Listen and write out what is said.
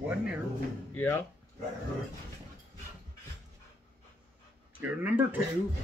Wasn't there? Yeah. You're number two.